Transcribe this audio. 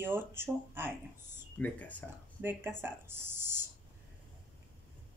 Años. De casados. De casados.